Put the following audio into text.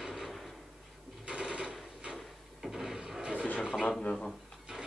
Das ist ein Granatenwerfer.